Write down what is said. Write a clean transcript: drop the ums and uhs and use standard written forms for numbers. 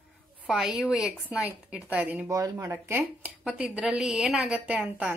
5 ಎಗ್ಸ್ನ ಇಡ್ತಾ ಇದ್ದೀನಿ ಬಾಯ್ಲ್ ಮಾಡೋಕ್ಕೆ. ಮತ್ತು ಇದರಲ್ಲಿ ಏನಾಗತ್ತೆ ಅಂತ.